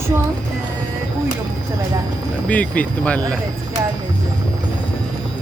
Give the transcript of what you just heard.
Şu an uyuyor muhtemelen. Büyük bir ihtimalle. Evet, gelmedi.